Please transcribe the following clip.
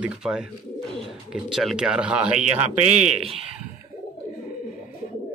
दिख पाए कि चल क्या रहा है यहाँ पे।